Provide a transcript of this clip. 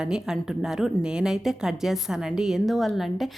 అని అంటున్నారు. నేనైతే కట్ చేస్తానండి. ఎందువల్లంటే